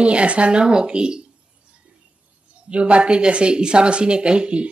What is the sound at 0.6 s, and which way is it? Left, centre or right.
Speech, right.